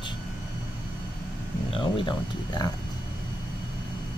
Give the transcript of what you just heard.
No, we don't do that.